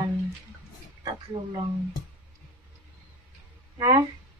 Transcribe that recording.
Tatlo lang. No?